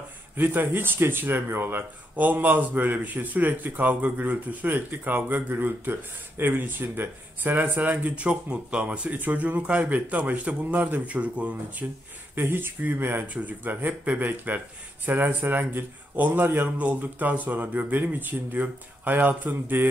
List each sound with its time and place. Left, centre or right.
0.4 s speech: right
11.8 s speech: right